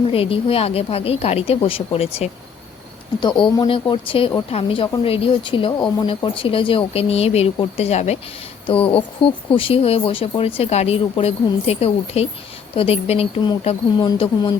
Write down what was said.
Ready হয়ে আগে ভাগেই গাড়িতে বসে পড়েছে। তো ও মনে করছে, ও ঠাম্মি যখন রেডি হচ্ছিল ও মনে করছিল যে ওকে নিয়ে বেরু করতে যাবে। তো ও খুব খুশি হয়ে বসে পড়েছে গাড়ির উপরে ঘুম থেকে উঠেই। তো দেখবেন একটু মুখটা ঘুমন্ত ঘুমন্ত।